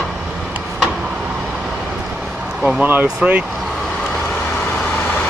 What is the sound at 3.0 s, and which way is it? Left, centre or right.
Speech, centre.